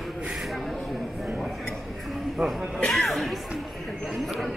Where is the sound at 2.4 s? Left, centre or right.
Centre.